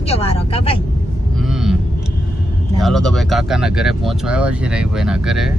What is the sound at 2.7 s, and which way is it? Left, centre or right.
Speech, centre.